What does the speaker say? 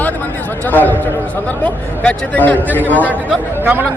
మంది స్వచ్ఛందంగా వచ్చేటువంటి సందర్భం. ఖచ్చితంగా అత్యధిక మెజార్టీతో కమలం.